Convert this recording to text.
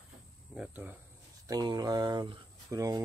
Got the steam line put on.